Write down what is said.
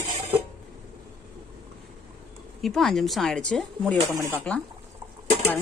இப்போ 5 நிமிஷம் ஆயிடுச்சு. மூடி ஓப்பன் பண்ணி பார்க்கலாம். பாருங்க.